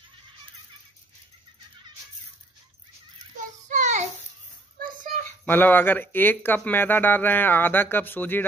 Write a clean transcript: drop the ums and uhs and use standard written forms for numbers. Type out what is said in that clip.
मतलब अगर 1 कप मैदा डाल रहे हैं, आधा कप सूजी।